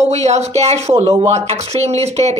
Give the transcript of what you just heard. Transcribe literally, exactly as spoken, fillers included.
Years cash flow was extremely steady.